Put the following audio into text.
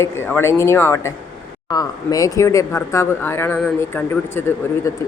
അവളെങ്ങനെയോ ആവട്ടെ. ആ മേഘയുടെ ഭർത്താവ് ആരാണെന്ന് നീ കണ്ടുപിടിച്ചത് ഒരു വിധത്തിൽ.